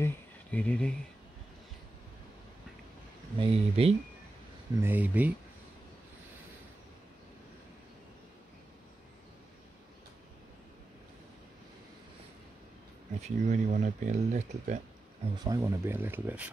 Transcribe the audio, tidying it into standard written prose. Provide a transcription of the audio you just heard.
Maybe, maybe. If you really want to be a little bit, or if I want to be a little bit